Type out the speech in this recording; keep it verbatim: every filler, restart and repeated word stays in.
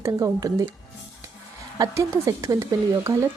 ఉంటుంది. అత్యంత శక్తివంతమైన యోగాల్లో.